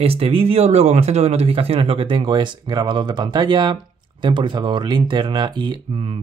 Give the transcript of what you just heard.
este vídeo. Luego en el centro de notificaciones lo que tengo es grabador de pantalla, temporizador, linterna y